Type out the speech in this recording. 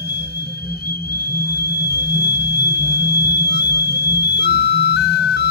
(no speech)